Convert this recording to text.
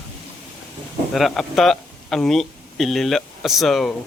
तर आत्ता आम्ही इलेलं असं.